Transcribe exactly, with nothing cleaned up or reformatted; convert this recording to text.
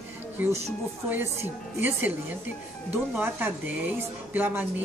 Que o chumbo foi assim, excelente, dou nota dez pela maneira.